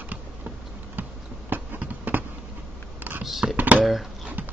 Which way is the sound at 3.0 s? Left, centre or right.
Right.